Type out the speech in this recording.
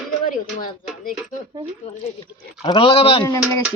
আর কোন লাগাবেন?